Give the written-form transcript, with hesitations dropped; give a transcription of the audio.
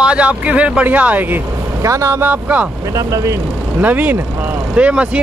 आज आपकी फिर बढ़िया आएगी। क्या नाम है आपका? मेरा नाम नवीन। नवीन। हाँ। तो ये मशीन।